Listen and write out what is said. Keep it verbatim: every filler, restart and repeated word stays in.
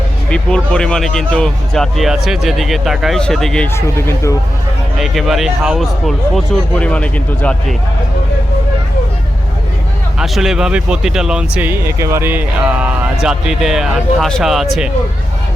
বিপুল পরিমাণে কিন্তু যাত্রী আছে, যেদিকে তাকাই সেদিকেই শুধু কিন্তু একেবারে হাউসফুল, প্রচুর পরিমাণে কিন্তু যাত্রী। আসলে এভাবে প্রতিটা লঞ্চেই একেবারে যাত্রীতে ঠাসা আছে।